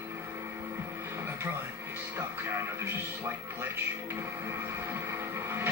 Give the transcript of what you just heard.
O'Brien, it's stuck. Yeah, I know there's a slight glitch.